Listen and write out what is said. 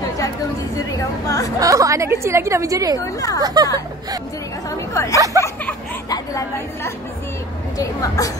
Jaga menjerit kat rumah. Oh, anak kecil lagi dah menjerit. Betul lah. Tak. Menjerit kat suami kot. Tak adalah, tak adalah. Busy menjerit mak.